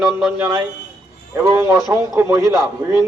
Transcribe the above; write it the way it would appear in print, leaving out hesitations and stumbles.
অভিনন্দন জানাই এবং অসংখ্য মহিলা বিভিন্ন।